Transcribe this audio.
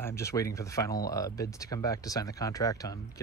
I'm just waiting for the final bids to come back to sign the contract on